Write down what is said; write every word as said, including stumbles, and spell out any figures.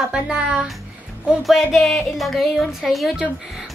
Papa na kung pwede ilagay yun sa YouTube.